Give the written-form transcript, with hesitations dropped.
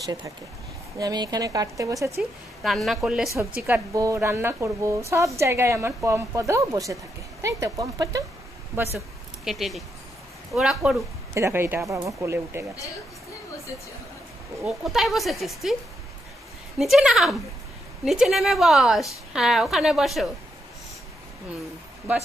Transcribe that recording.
থাকে যে আমি এখানে কাটতে বসেছি, রান্না করলে সবজি কাটবো, রান্না করব, সব জায়গায় আমার পম্পদও বসে থাকে, তাই তো পম্পদ? বসো, কেটে নি, ওরা করুক। এ দেখো, এটা আবার আমার কোলে উঠে গেছে। ও কোথায় বসেছিস তুই? নিচে নাম, নিচে নেমে বস। হ্যাঁ, ওখানে বসো। বস।